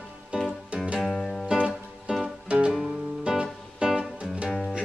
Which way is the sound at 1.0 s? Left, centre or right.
Centre.